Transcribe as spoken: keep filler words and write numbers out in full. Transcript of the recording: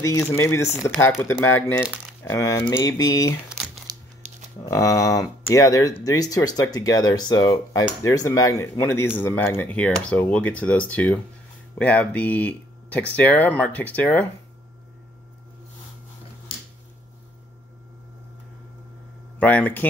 These, and maybe this is the pack with the magnet. Uh, maybe, um, yeah, there, these two are stuck together. So I, there's the magnet. One of these is a magnet here, so we'll get to those two. We have the Teixeira, Mark Teixeira. Brian McCann.